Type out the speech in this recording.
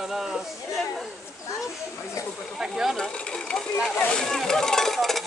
Tak jo, no.